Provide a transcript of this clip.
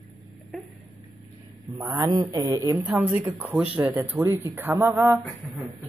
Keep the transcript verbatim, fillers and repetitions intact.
Mann, ey, eben haben sie gekuschelt. Jetzt hole ich die Kamera.